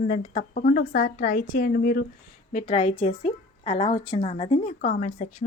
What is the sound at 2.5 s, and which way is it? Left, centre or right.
A woman's voice, left.